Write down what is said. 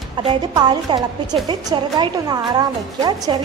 അതായത് പാല് തിളപ്പിച്ചിട്ട് ചെറുതായിട്ടൊന്ന് ആറാൻ വയ്ക്കുക.